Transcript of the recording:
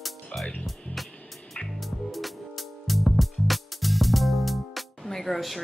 Bye. My grocery.